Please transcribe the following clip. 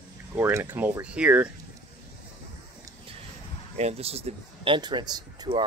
We're going to come over here, and this is the entrance to our